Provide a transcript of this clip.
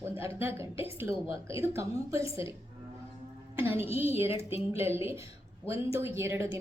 ಒಂದು ಅರ್ಧ ಗಂಟೆ ಸ್ಲೋ ವಾಕ್, ಇದು ಕಂಪಲ್ಸರಿ. ನಾನು ಈ 2 ತಿಂಗಳಲ್ಲಿ ಒಂದು ಎರಡು ದಿನ.